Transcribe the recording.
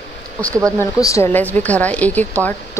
उसके बाद मैंने उनको स्टेरलाइज भी करा एक एक पार्ट। तो।